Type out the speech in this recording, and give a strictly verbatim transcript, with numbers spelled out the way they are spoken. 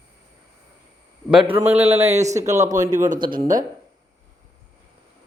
ബെഡ്റൂമുകളിലെല്ലാം A സിക്കുള്ള point കൊടുത്തിട്ടുണ്ട്.